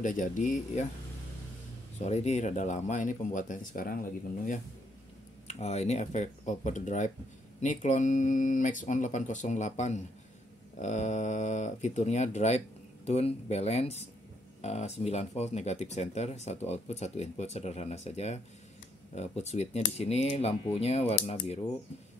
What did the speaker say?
Udah jadi ya. Soalnya ini rada lama ini pembuatannya, sekarang lagi menu ya. Ini efek overdrive. Ini clone Maxon 808. Fiturnya drive, tune, balance, 9 volt negatif center, satu output satu input, sederhana saja. Put switchnya di sini, lampunya warna biru.